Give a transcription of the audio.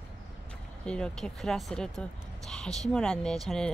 이렇게 그라스를 또 잘 심어놨네. 전에는.